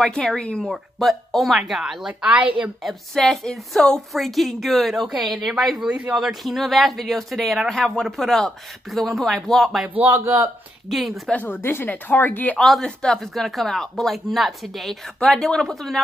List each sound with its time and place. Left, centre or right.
0.0 s speech: centre
0.7 s speech: centre
2.2 s a woman's voice: centre
2.8 s speech: centre
5.9 s speech: centre
6.1 s speech: centre
9.9 s a woman's voice: right
10.9 s speech: centre
11.4 s speech: left
12.5 s speech: centre
15.1 s speech: centre